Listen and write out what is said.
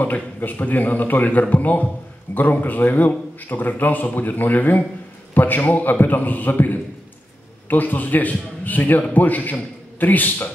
Господин Анатолий Горбунов громко заявил, что гражданство будет нулевым. Почему об этом забыли? То, что здесь сидят больше, чем 300.